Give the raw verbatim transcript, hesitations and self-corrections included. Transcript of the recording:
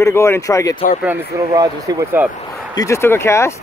We're gonna go ahead and try to get tarpon on these little rods. We'll see what's up. You just took a cast?